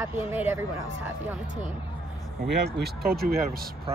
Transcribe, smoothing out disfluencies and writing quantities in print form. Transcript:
Happy and made everyone else happy on the team. We told you we had a surprise.